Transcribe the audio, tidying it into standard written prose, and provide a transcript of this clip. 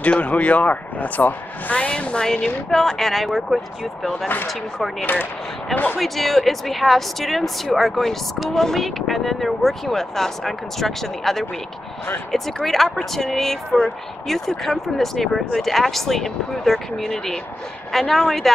Do and who you are, that's all. I am Maya Numainville and I work with YouthBuild. I'm the team coordinator. And what we do is we have students who are going to school one week and then they're working with us on construction the other week. It's a great opportunity for youth who come from this neighborhood to actually improve their community. And not only that,